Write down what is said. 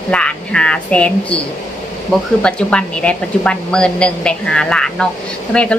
1,500,000 ກີບ ບໍ່ຄືປັດຈຸບັນນີ້ໄດ໋ ປັດຈຸບັນ 10,000 ໄດ້ 5 ລ້ານເນາະ. ສາວແພກໍເ